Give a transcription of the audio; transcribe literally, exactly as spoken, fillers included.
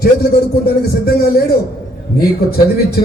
చేతులు కడుక్కుంటానికి సిద్ధంగా లేడు. నీకు చదివిచ్చిన.